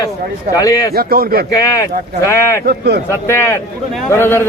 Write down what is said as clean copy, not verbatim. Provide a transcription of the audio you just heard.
40, 51 कर. 51, 60, 70, 70, बरोबर.